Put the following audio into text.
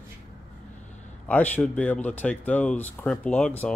I should be able to take those crimp lugs